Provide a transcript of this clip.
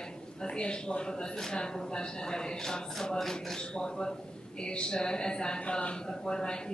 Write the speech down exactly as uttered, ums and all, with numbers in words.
Az élsportot, az utánpótlás nevelés, a szabadidősportot, és ezáltal, amit a kormány.